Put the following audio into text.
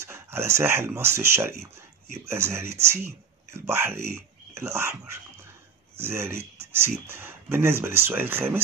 على ساحل مصر الشرقي، يبقى the Red Sea، البحر إيه؟ الأحمر، the Red Sea. بالنسبة للسؤال الخامس.